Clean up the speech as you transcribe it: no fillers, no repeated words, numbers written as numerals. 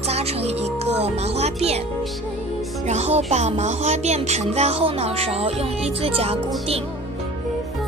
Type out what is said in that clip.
扎成一个麻花辫，然后把麻花辫盘在后脑勺，用一字夹固定。